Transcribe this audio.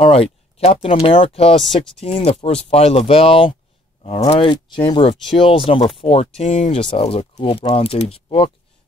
All right, Captain America 16, the first Phyla-Vell. All right, Chamber of Chills, number 14. Just that was a cool Bronze Age book.